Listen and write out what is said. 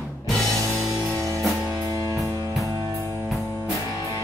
(no speech)